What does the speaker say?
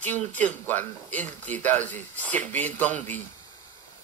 蒋政权𪜶伫台湾是殖民统治。